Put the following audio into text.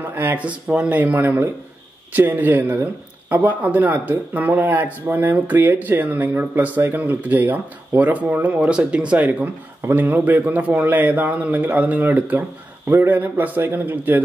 Access point നെയിമാണ് നമ്മൾ change ചെയ്യുന്നത്. അപ്പോൾ അതിനകത്ത് നമ്മൾ access point name create ചെയ്യുന്നുണ്ടെങ്കിൽ ഇവിടെ plus icon click ചെയ്യുക. ഓരോ ഫോണിലും ഓരോ സെറ്റിങ്സ് ആയിരിക്കും. അപ്പോൾ നിങ്ങൾ ഉപയോഗിക്കുന്ന ഫോണിൽ ഏതാണെന്നുണ്ടെങ്കിൽ അത് നിങ്ങൾ എടുക്കുക. അപ്പോൾ ഇവിടെ ഞാൻ plus icon click ചെയ്തു.